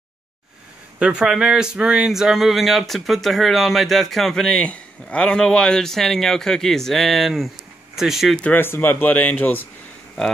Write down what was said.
Their Primaris Marines are moving up to put the hurt on my Death Company. I don't know why, they're just handing out cookies and to shoot the rest of my Blood Angels.